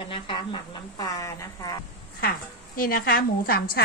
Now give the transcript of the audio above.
นะคะ หมักน้ำปลานะคะค่ะ นี่นะคะ หมูสามชั้น